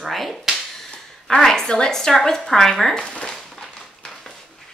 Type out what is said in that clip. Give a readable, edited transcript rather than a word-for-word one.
Right? All right, so let's start with primer.